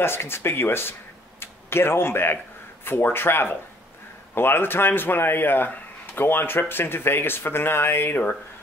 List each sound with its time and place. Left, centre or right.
0.0 s speech: left